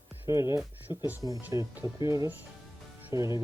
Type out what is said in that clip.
Şöyle şu kısmı içeri takıyoruz. Şöyle.